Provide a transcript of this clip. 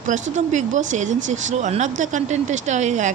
ప్రస్తుతం big boss season 6లో one of the contestant.